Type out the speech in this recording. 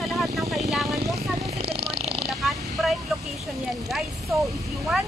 Sa lahat ng kailangan mo, San Jose del Monte, Bulacan, prime location yan, guys. So, if you want